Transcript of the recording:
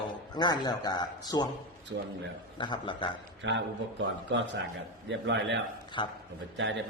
งานแล้วก็ส่วง ส่วนแล้ว นะครับ แล้วก็ ค่าอุปกรณ์ก่อสร้างก็เรียบร้อยแล้ว ครับ ผมไปจ่ายเรียบ